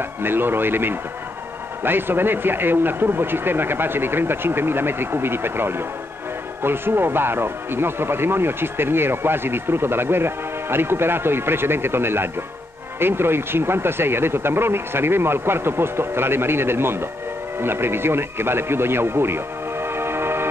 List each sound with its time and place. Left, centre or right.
0.2 s speech: right